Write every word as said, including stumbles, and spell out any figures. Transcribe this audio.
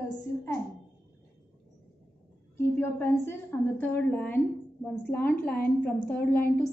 Cursive N. Keep your pencil on the third line, one slant line from third line to.